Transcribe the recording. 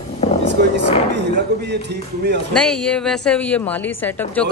इसको भी हीरा को भी ये ठीक तुम्हें नहीं, ये वैसे ये माली सेटअप जो।